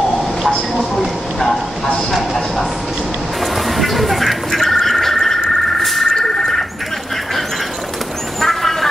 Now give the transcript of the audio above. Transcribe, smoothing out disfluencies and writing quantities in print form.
橋本行きが発車いたします。